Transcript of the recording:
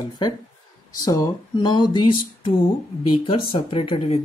Sulfate. So now these two beakers separated with